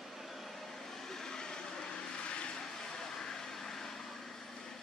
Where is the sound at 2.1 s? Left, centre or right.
Left.